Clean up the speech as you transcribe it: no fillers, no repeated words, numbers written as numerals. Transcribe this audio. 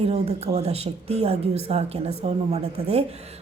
ನಿರೋಧಕವಾದ ಶಕ್ತಿಯಾಗಿಯೂ ಸಹ ಕೆಲಸವನ್ನು ಮಾಡುತ್ತದೆ.